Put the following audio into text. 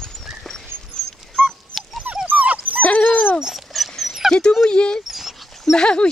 Alors, t'es tout mouillé? Bah oui.